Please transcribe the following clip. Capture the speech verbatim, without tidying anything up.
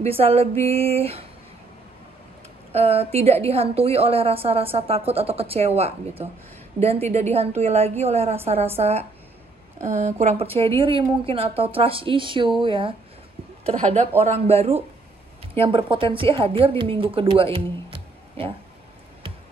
Bisa lebih uh, tidak dihantui oleh rasa-rasa takut atau kecewa gitu, dan tidak dihantui lagi oleh rasa-rasa uh, kurang percaya diri mungkin atau trust issue ya terhadap orang baru yang berpotensi hadir di minggu kedua ini ya.